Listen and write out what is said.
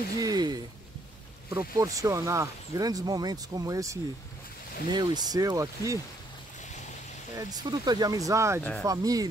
De proporcionar grandes momentos como esse meu e seu aqui, desfruta de amizade, família.